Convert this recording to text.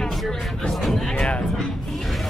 Yeah.